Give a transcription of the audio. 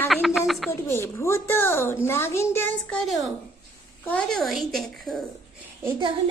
নাগিন dance করবে ভূত, নাগিন dance করো করো। এই দেখো, এটা হলো।